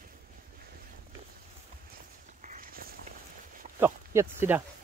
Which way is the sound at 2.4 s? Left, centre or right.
Right.